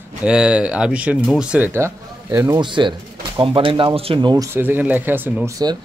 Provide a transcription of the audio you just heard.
আবিশের নুরসের, এটা নুরসের কোম্পানির নাম হচ্ছে নুরস, যেখানে লেখা আছে নুরসের।